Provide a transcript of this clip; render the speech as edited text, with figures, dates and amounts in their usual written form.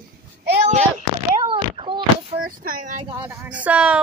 It was cool the first time I got on it. So.